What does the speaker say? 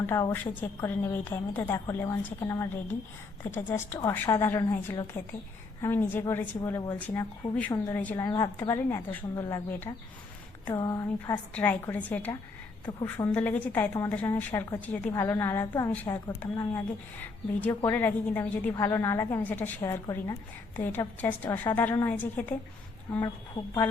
অবশ্যই চেক করে নেবে এই টাইমে। তো দেখো, লেমন চিকেন আমার রেডি। তো এটা জাস্ট অসাধারণ হয়েছিল খেতে, আমি নিজে করেছি বলে বলছি না, খুবই সুন্দর হয়েছিল। আমি ভাবতে পারিনি এত সুন্দর লাগবে এটা। তো আমি ফার্স্ট ট্রাই করেছি এটা, তো খুব সুন্দর লেগেছে, তাই তোমাদের সঙ্গে শেয়ার করছি। যদি ভালো না লাগতো আমি শেয়ার করতাম না। আমি আগে ভিডিও করে রাখি, কিন্তু আমি যদি ভালো না লাগে আমি সেটা শেয়ার করি না। তো এটা জাস্ট অসাধারণ হয়েছে খেতে, আমার খুব ভালো।